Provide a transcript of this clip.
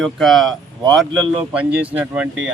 యొక్క వార్డులలో పనిచేసినటువంటి